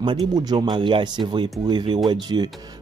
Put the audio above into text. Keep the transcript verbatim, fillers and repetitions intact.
Mande Bondye yon maryaj, se vre, pou reve wè Dye.